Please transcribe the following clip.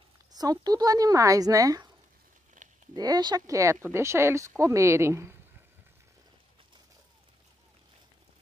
São tudo animais, né? Deixa quieto, deixa eles comerem.